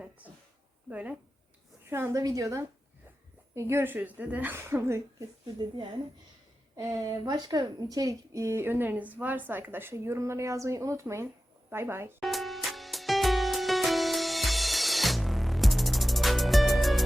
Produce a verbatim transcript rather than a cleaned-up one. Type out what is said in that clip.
Evet. Böyle. Şu anda videodan görüşürüz dedi. Kesti dedi yani. Ee, başka içerik e, öneriniz varsa arkadaşlar yorumlara yazmayı unutmayın. Bay bay.